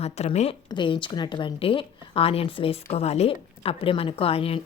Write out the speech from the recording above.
మాత్రమే వేయించుకున్నటువంటి ఆనియన్స్ వేసుకోవాలి. అప్పుడే మనకు ఆనియన్.